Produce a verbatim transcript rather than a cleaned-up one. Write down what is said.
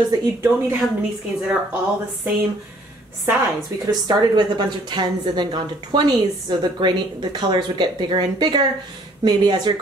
That you don't need to have mini skeins that are all the same size. We could have started with a bunch of tens and then gone to twenties, so the gradient, the colors would get bigger and bigger. Maybe as you're